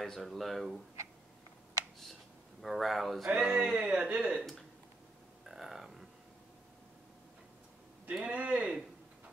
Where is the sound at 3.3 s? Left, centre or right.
Centre.